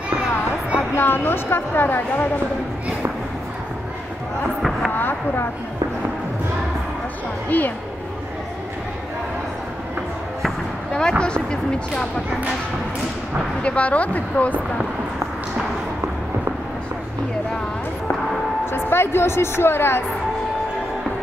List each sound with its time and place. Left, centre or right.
0.9 s a woman's voice: left
4.6 s a sound: centre
4.9 s a woman's voice: left
7.4 s a woman's voice: left
10.9 s speech: centre
13.6 s speech: left
18.7 s a woman's voice: left